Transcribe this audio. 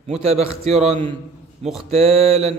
متبخترا مختالا.